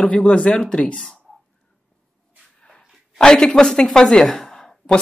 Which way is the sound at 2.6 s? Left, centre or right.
Centre.